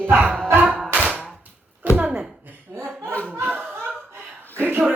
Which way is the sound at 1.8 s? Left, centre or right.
Right.